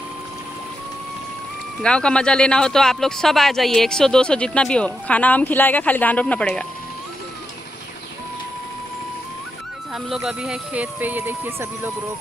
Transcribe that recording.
गांव का मजा लेना हो तो आप लोग सब आ जाइए, 100-200 जितना भी हो, खाना हम खिलाएगा, खाली धान रोपना पड़ेगा। हम लोग अभी है खेत पे, ये देखिए सभी लोग रोप।